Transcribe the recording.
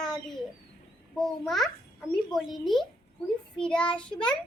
দিয়ে, বৌমা, আমি বলিনি উনি ফিরে আসবেন?